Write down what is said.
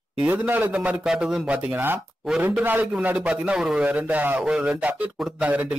இது எதனால இந்த மாதிரி காட்டுதுன்னு பாத்தீங்கன்னா, ஒரு 2 நாளைக்கு முன்னாடி பாத்தீங்கன்னா ஒரு ரெண்டு அப்டேட் கொடுத்தாங்க, ரெண்டு.